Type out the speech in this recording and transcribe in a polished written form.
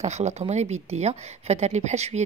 كنخلطهم غير بيديا، فدار لي بحال شوية.